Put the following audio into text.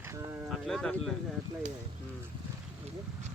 అట్లయితే అట్లనే. అట్లా. ఓకే.